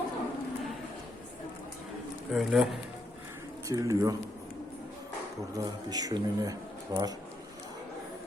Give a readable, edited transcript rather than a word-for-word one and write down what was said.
Böyle giriliyor. Burada bir şömine var.